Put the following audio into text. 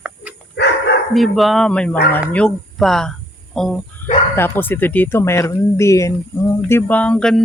'Di ba? May mga nyug pa. Oh, tapos ito dito mayroon din. Oh, 'di ba? Ang ganda.